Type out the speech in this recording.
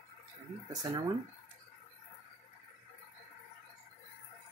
Okay, the center one.